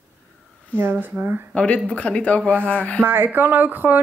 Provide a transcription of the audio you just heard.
Ja, dat is waar. Maar dit boek gaat niet over haar. Maar ik kan ook gewoon.